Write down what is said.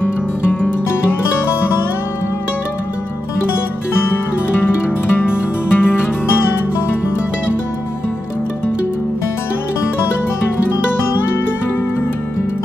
(no speech)